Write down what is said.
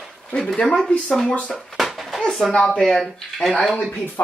Wait, but there might be some more stuff. Yeah, so not bad. And I only paid